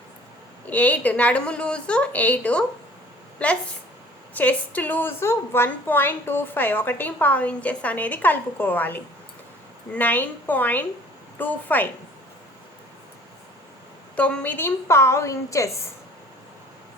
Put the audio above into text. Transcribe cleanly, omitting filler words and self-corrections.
8 నడుము loose 8 plus chest loose 1.25, 1.25 inches అనేది కలుపుకోవాలి. 9.25, 9.25 ఇంచెస్.